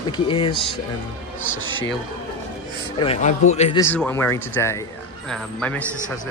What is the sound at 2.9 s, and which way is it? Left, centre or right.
Speech, centre.